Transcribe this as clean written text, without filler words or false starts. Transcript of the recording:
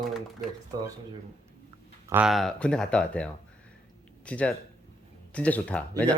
네, 갔다 와서 지금. 아, 군대 갔다 왔대요. 진짜 진짜 좋다. 왜냐?